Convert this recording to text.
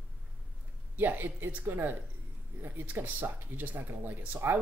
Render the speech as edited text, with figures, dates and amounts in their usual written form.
Yeah, it's gonna suck. You're just not gonna like it. So I